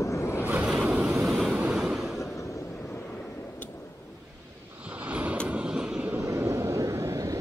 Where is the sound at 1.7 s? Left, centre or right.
Centre.